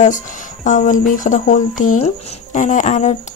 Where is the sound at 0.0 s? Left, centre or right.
Left.